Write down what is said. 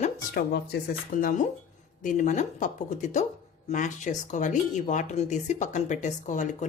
Stove off చేసేసుకుందాము. దీన్ని మనం పప్పు గుత్తితో మ్యాష్ చేసుకోవాలి. ఈ వాటర్ని తీసి పక్కన పెట్టేసుకోవాలి.